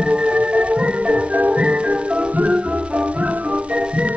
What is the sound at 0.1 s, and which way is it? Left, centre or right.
Music, right.